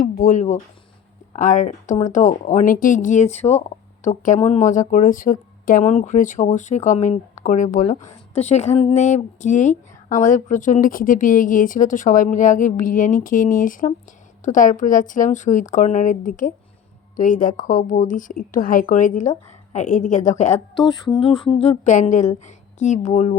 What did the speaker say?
বলবো। আর তোমরা তো অনেকেই গিয়েছো, তো কেমন মজা করেছো, কেমন ঘুরেছো অবশ্যই কমেন্ট করে বলো। তো সেখানে গিয়েই আমাদের প্রচণ্ড খিদে পেয়ে গিয়েছিলো, তো সবাই মিলে আগে বিরিয়ানি খেয়ে নিয়েছিলাম। তো তারপরে যাচ্ছিলাম শহীদ কর্নারের দিকে। তো এই দেখো বৌদি একটু হাই করে দিল। আর এদিকে দেখো এত সুন্দর সুন্দর প্যান্ডেল, কি বলবো।